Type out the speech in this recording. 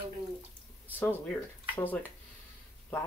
It smells weird. It smells like